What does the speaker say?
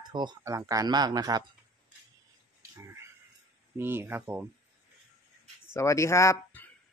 โธ่อลังการมากนะครับ นี่ครับผม สวัสดีครับ